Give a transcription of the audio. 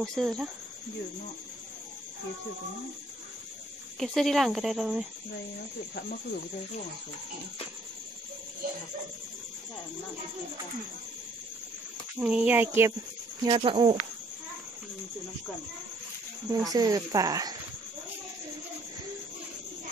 ซื้อนะ เยอะเนาะ เก็บซื้อกันนะ เก็บซื้อที่หลังก็ได้แล้วเนี่ย เลยเนาะคือพระมะเขือไปได้ช่วงสูง นี่ยายเก็บยอดมะอุ ซื้อน้ำกัน มึงซื้อป่า